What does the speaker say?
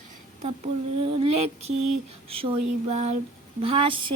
তারপর লেখি শৈবাল ভাসে।